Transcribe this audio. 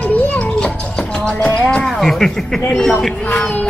พอแล้ว เล่นลองทำ